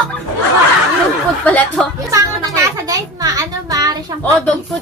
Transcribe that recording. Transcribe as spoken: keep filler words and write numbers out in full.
Dog food pala to. Yung pangit na lasa, guys, ma ano, maaari siyang Oh, dog food.